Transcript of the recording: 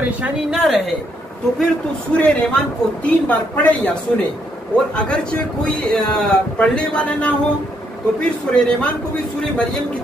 परेशानी ना रहे तो फिर तो सूरह रहमान को 3 बार पढ़े या सुने। और अगरचे कोई पढ़ने वाला ना हो तो फिर सूरह रहमान को भी सूरह मरियम की।